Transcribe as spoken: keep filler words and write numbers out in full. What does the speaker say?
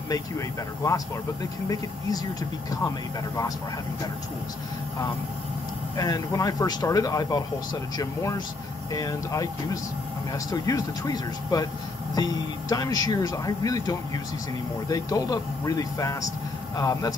Make you a better glassblower, but they can make it easier to become a better glassblower, having better tools. Um, and when I first started, I bought a whole set of Jim Moore's, and I used, I mean, I still use the tweezers, but the diamond shears, I really don't use these anymore. They dulled up really fast. Um, that's